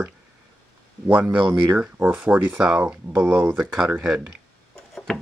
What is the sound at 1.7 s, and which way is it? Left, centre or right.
Speech, centre.